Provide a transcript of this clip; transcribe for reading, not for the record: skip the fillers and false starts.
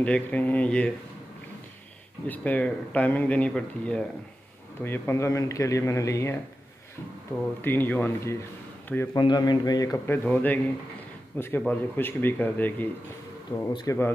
देख रहे हैं ये इस पर टाइमिंग देनी पड़ती है। तो ये 15 मिनट के लिए मैंने ली है, तो 3 युआन की। तो ये 15 मिनट में ये कपड़े धो देगी, उसके बाद ये खुश्क भी कर देगी। तो उसके बाद।